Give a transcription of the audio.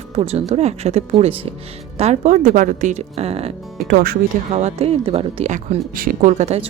পর্যন্ত ওরা একসাথে পড়েছে। তারপর দেবারতীর একটু অসুবিধে হওয়াতে দেবারতী এখন কলকাতায়।